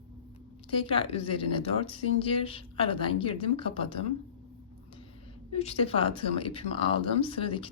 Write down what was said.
Tekrar üzerine 4 zincir, aradan girdim, kapadım. 3 defa tığımı ipimi aldım. Sıradaki